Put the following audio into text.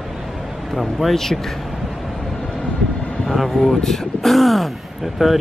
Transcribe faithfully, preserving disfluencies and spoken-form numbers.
Трамвайчик. А вот. Это.